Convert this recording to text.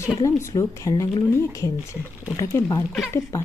দেখলাম শ্লোক খেলনাগুলো নিয়ে খেলছে, ওটাকে বার করতে।